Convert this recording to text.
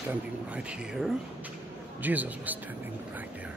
Standing right here. Jesus was standing right there.